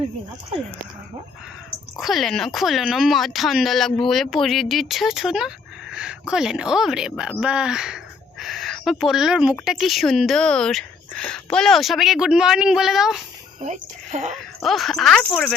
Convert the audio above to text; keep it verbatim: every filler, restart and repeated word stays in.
খোলে না, খোলে না মা, ঠান্ডা লাগবে বলে পরিয়ে দিচ্ছে। না, খোলে না। ও রে বাবা, আমার পোলোর মুখটা কি সুন্দর। বলো, সবাইকে গুড মর্নিং বলে দাও। ওহ, আর পড়বে।